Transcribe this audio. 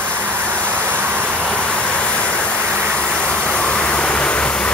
(no speech)